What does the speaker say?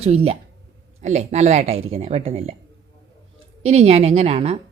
ഇല്ല അല്ലേ, നല്ലതായിട്ടായിരിക്കുന്നത്, വെട്ടുന്നില്ല. ഇനി ഞാൻ എങ്ങനെയാണ്